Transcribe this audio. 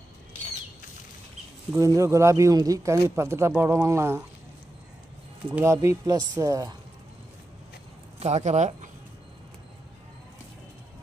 ఇందులో గులాబీ ఉంది, కానీ పెద్ద టబ్ అవడం వలన గులాబీ ప్లస్ కాకర.